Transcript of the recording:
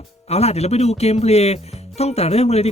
เอาล่ะเดี๋ยวเราไปดูgameplay ตั้งแต่เริ่มกันเลยดี